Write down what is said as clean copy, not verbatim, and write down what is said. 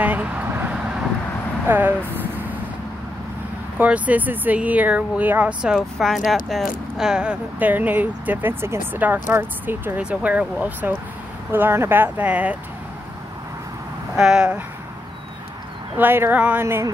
Of course, this is the year we also find out that their new Defense Against the Dark Arts teacher is a werewolf, so we learn about that. Later on in